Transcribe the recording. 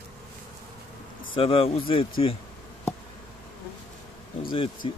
Sada uzeti.